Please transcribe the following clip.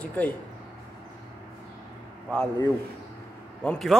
Dica aí. Valeu. Vamos que vamos.